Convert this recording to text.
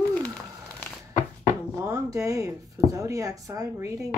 A long day for zodiac sign reading.